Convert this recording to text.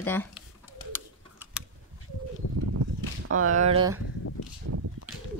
और।